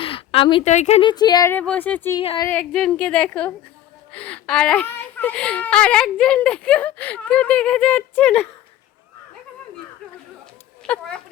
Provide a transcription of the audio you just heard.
আমি তো এখানে চেয়ারে বসেছি, আর একজনকে দেখো, আর আর একজন দেখো, কেউ দেখা যাচ্ছে না।